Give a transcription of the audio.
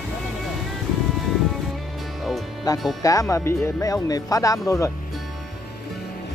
Đang câu cá mà bị mấy ông này phá đám rồi rồi.